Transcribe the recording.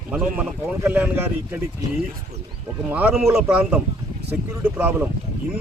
మన పవన్ కళ్యాణ్ గారు ఇక్కడికి ఒక మారుమూల ప్రాంతం, సెక్యూరిటీ ప్రాబ్లం.